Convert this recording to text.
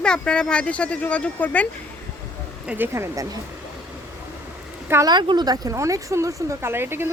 আপনারা ভাইদের সাথে যোগাযোগ করবেন। এই যেখানে দেন, কালারগুলো দেখেন, অনেক সুন্দর সুন্দর কালার। এটা কিন্তু।